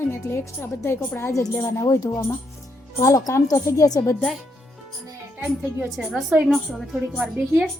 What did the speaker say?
ને એટલે એક્સ્ટ્રા બધાય કપડાં આજે જ લેવાના હોય ધોવામાં. તો હાલો, કામ તો થઈ ગયા છે બધાય અને ટાઈમ થઈ ગયો છે રસોઈનો, તો હવે થોડીક વાર બેસીએ.